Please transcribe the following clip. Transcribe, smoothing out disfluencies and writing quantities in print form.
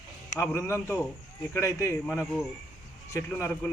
ఆ బృందంతో ఎక్కడైతే మనకు చెట్లు నరుకులు.